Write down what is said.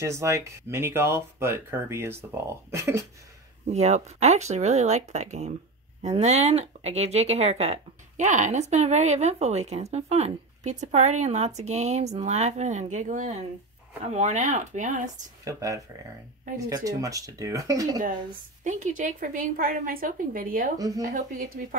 Is like mini golf, but Kirby is the ball. Yep. I actually really liked that game. And then I gave Jake a haircut. Yeah, and it's been a very eventful weekend. It's been fun. Pizza party and lots of games and laughing and giggling, and I'm worn out, to be honest. I feel bad for Aaron. He's got too much to do. He does. Thank you, Jake, for being part of my soaping video. I hope you get to be part